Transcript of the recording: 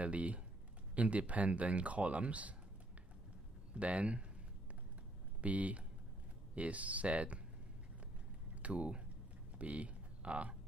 Independent columns, then B is said to be a